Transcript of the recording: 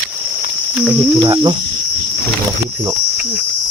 ไปเฮ็ดธุระเนาะ เพิ่นบอกเฮ็ดพี่น้อง